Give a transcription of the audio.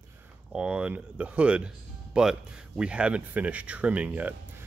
On the hood, but we haven't finished trimming yet.